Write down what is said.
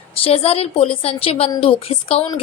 शेजारील पोलिसांची बंदूक हिसकावून.